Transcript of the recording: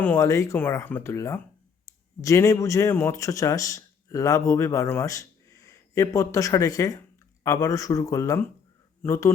আসসালামু আলাইকুম রহমতুল্লাহ। জেনে বুঝে মৎস্য চাষ, লাভ হবে 12 মাস, এ প্রত্যাশা রেখে আবারও শুরু করলাম নতুন।